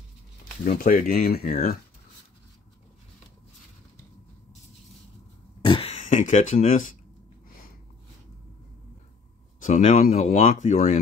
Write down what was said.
We're going to play a game here. Catching this? So now I'm going to lock the